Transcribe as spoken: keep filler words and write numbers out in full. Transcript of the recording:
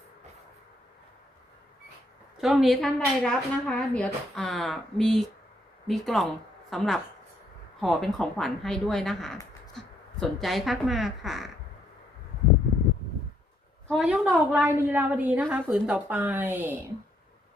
ช่วงนี้ท่านใดรับนะคะ เดี๋ยวอ่ามี มีกล่องสำหรับ ห่อเป็นของขวัญให้ด้วยนะคะ สนใจทักมาค่ะ คอยกดอกลายลีลาวดีนะคะ ผืนต่อไป